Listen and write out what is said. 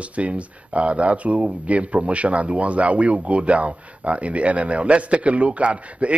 Teams that will gain promotion and the ones that will go down in the NNL. Let's take a look at the